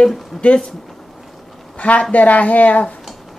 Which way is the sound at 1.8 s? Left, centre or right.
Left.